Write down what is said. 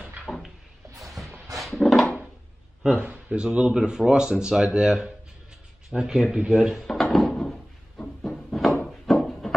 Huh, there's a little bit of frost inside there. That can't be good.